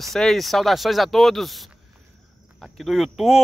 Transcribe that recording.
Vocês, saudações a todos aqui do YouTube.